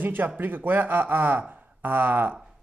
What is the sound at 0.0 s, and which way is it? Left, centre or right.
Speech, right.